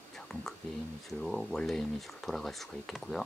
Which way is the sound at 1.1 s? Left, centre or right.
Centre.